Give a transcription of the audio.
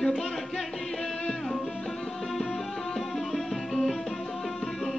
بركانية.